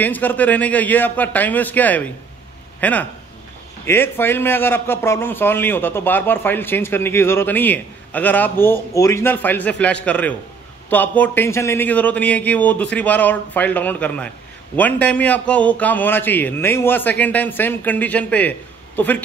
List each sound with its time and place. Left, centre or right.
0.0 s a man's voice: centre